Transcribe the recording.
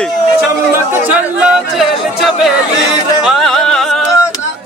चमक छल्लो छेल छबेली।